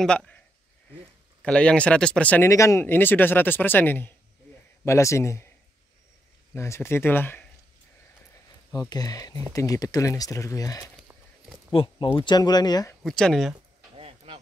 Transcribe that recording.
Pak. Kalau yang 100% ini kan ini sudah 100% ini. Balas ini. Nah, seperti itulah. Oke, ini tinggi betul ini sedulurku ya. Wuh, mau hujan pula ini ya. Hujan ini ya.